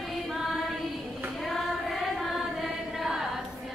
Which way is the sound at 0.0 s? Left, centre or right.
Centre.